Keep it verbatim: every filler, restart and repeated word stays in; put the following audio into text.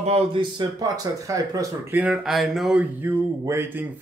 About this uh, Parkside high pressure cleaner, I know you waiting.